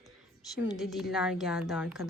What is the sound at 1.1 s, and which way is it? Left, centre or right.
Speech, centre.